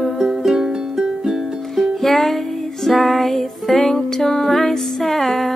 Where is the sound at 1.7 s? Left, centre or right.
Centre.